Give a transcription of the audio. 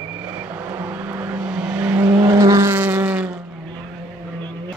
(no speech)